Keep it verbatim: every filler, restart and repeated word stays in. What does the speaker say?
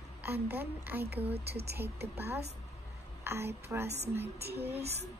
And then I go to take the bus. I brush my teeth.